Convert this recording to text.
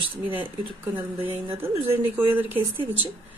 Yine YouTube kanalımda yayınladım. Üzerindeki oyaları kestiğim için.